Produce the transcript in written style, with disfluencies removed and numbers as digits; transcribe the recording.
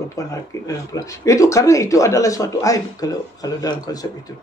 Perempuan laki, itu karena itu adalah suatu aib kalau dalam konsep itu.